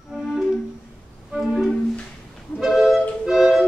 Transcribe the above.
(no speech)